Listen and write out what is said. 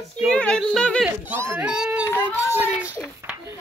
Cute. I love it. Oh, that's funny.